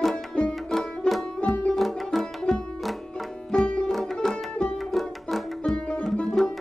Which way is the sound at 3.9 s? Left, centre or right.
Centre.